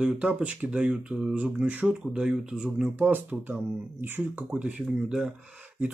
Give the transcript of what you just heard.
Дают тапочки, дают зубную щетку, дают зубную пасту, там еще какую-то фигню, да. И